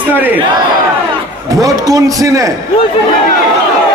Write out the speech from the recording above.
তাৰিখ ভোট কোন চিনে?